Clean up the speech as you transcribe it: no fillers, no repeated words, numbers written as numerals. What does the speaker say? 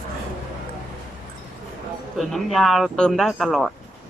ส่วนน้ำยาเราเติมได้ตลอด